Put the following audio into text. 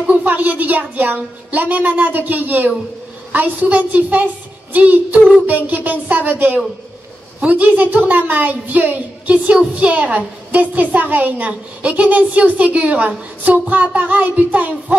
Confrariá di Gardians, la mema annada que ieu. Ai soventi fes dit tot lo ben que pensave d'eu. Vos dise tornamai, vieux, que siáu fièra d'èstre sa rèina e que ne'n siáu segura, sauprà aparar e butar en front.